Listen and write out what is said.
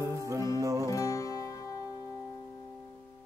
Know.